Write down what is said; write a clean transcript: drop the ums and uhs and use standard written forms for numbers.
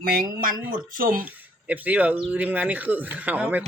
แมงมันมดส้ม FC ว่า ทีมงานนี่คือ เฮาไม่